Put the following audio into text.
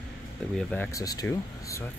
that we have access to. So I